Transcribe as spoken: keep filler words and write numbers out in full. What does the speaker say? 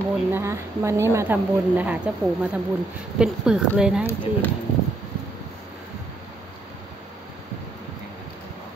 บุญนะคะวันนี้มาทำบุญนะคะเจ้าปู่มาทำบุญเป็นปึกเลยนะจริง